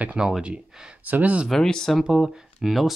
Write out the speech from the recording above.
technology. So this is very simple, no